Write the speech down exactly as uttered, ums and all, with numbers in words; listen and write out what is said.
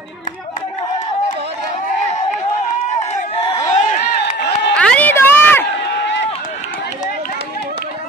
आदि दौड़।